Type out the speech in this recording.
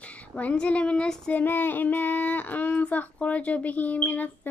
وأنزل من السماء ماء فأخرج به من.